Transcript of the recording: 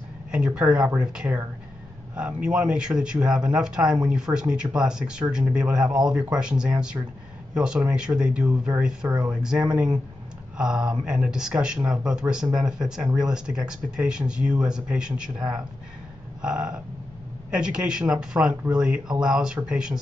And your perioperative care. You want to make sure that you have enough time when you first meet your plastic surgeon to be able to have all of your questions answered. You also want to make sure they do very thorough examining and a discussion of both risks and benefits and realistic expectations you as a patient should have. Education up front really allows for patients